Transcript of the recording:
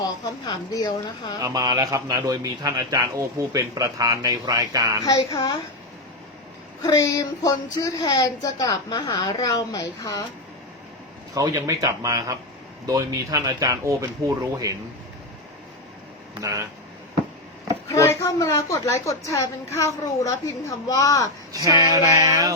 อคำถามเดียวนะคะ เอามาแล้วครับนะ โดยมีท่านอาจารย์โอผู้เป็นประธานในรายการ ใครคะ ครีมคนชื่อแทนจะกลับมาหาเราไหมคะ เขายังไม่กลับมาครับ โดยมีท่านอาจารย์โอเป็นผู้รู้เห็น นะ ใครเข้ามาแล้วกดไลค์กดแชร์เป็นค่าครูและพิมพ์คำว่า แชร์แล้ว